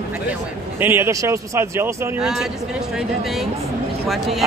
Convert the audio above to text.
I can't wait. Any other shows besides Yellowstone you're into? I just finished Stranger Things. Did you watch it yet?